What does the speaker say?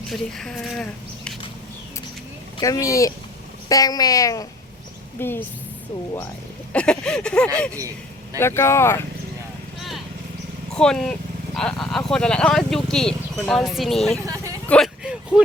สวัสดีค่ะ ก็มี แตงแมง บีสวย นางเอก แล้วก็ คน คนอะไรอ๋อยูกิออนซินี คนคุณ